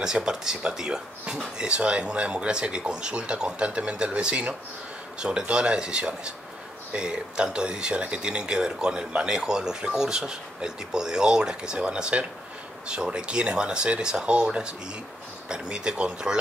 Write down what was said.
Democracia participativa. Eso es una democracia que consulta constantemente al vecino sobre todas las decisiones. Tanto decisiones que tienen que ver con el manejo de los recursos, el tipo de obras que se van a hacer, sobre quiénes van a hacer esas obras, y permite controlar.